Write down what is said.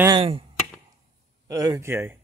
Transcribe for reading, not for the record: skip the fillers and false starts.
Okay.